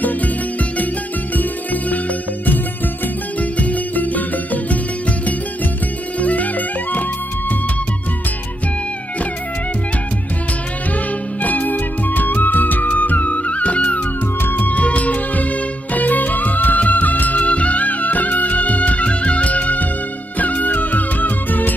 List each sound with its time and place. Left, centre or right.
1.3 s music: left
3.3 s music: left
6.1 s music: left
11.4 s music: left
14.4 s music: left
14.7 s music: left